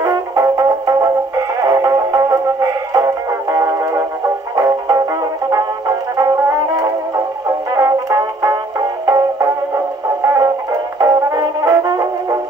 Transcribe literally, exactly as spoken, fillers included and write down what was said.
(no speech)